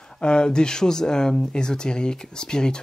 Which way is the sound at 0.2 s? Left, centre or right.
Left.